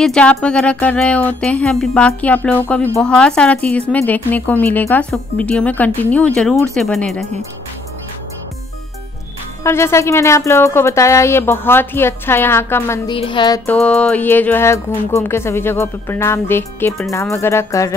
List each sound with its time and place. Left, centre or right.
0.0 s speech: centre
9.6 s speech: centre
13.1 s music: left
13.7 s speech: centre